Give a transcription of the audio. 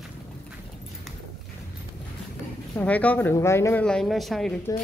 Phải có cái đường ray nó mới lên nó xây được chứ.